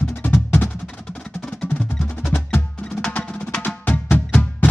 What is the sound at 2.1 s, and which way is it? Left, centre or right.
Percussion, left.